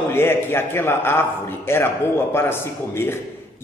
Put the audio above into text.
Mulher que aquela árvore era boa para se comer.